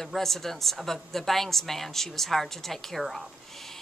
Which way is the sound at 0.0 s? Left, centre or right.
Centre.